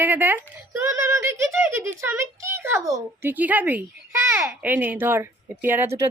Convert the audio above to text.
রেখে দে। তুমি তো আমাকে কিছুই দিচ্ছ, আমি কি খাবো? তুই কি খাবি? হ্যাঁ। এই নে ধর, এই পেয়ারা দুটো।